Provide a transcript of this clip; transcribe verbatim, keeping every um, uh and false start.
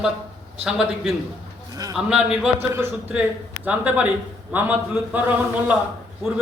সাংবাদিকবৃন্দ, আমরা নির্ভরযোগ্য সূত্রে জানতে পারি মোহাম্মদ লুৎফর রহমান মোল্লা পূর্বে।